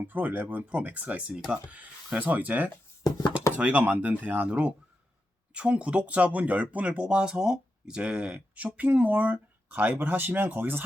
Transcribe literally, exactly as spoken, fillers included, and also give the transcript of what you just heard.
프로 십일, 프로 맥스가 있으니까. 그래서 이제 저희가 만든 대안으로 총 구독자분 열 분을 뽑아서 이제 쇼핑몰 가입을 하시면 거기서.